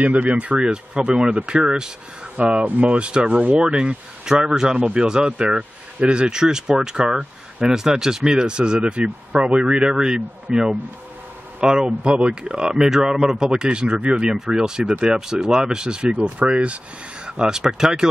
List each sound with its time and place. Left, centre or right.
0.0 s speech: right
0.6 s speech: centre
3.7 s speech: centre